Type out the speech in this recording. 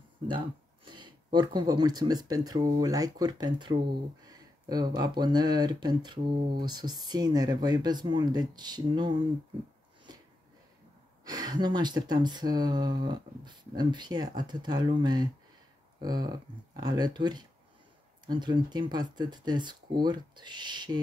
Da. Oricum vă mulțumesc pentru like-uri, pentru abonări, pentru susținere. Vă iubesc mult, deci nu mă așteptam să îmi fie atâta lume alături într-un timp atât de scurt și